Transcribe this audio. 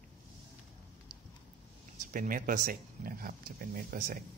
จะเป็นเมตร per sec นะครับ จะเป็นเมตร per sec.